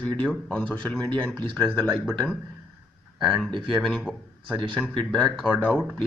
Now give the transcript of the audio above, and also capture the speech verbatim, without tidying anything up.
Video on social media and please press the like button. And if you have any suggestion, feedback or doubt, please.